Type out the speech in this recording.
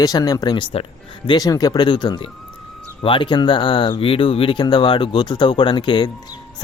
దేశాన్ని ఏం ప్రేమిస్తాడు? దేశం ఇంకెప్పుడు ఎదుగుతుంది? వాడి కింద వీడు, వీడి కింద వాడు గోతులు తవ్వుకోవడానికే.